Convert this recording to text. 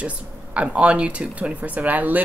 I'm on YouTube 24/7. I live.